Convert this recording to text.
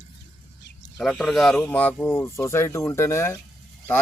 Collector గారు మాకు society ఉంటేనే.